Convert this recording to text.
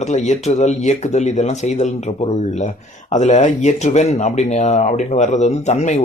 இடத்துல இயற்றுதல், இயக்குதல் இதெல்லாம் செய்தல்ன்ற பொருள் இல்லை. அதுல இயற்றுவென் அப்படின்னு வர்றது வந்து தன்மை.